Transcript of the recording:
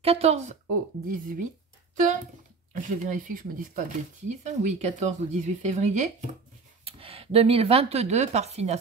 14 au 18. Je vérifie que je ne me dise pas de bêtises. Oui, 14 au 18 février 2022 par signe.